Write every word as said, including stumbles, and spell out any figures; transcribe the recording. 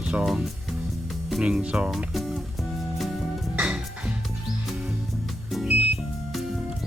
สอง หนึ่งสอง